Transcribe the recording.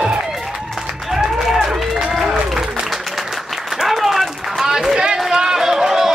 Come on!